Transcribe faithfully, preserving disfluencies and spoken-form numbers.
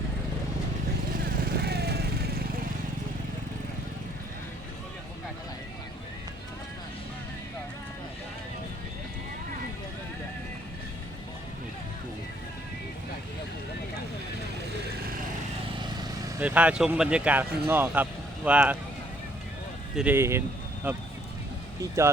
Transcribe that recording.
ไปพาชมบรรยากาศข้างนอกครับว่า จะได้เห็นครับ ที่จอด